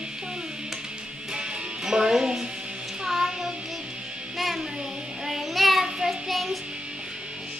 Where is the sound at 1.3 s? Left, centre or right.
Right.